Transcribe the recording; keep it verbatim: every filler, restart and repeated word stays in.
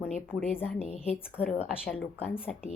पुढे जाणे हेच खरं अशा लोकांसाठी.